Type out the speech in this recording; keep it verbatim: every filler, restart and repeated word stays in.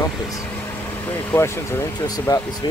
Compass. If you have any questions or interests about this vehicle,